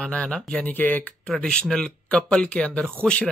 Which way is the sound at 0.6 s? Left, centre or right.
Left.